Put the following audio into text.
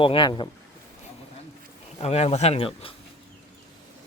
งานครับ เอางานมาท่านครับ